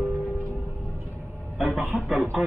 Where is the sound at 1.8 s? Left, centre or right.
Centre.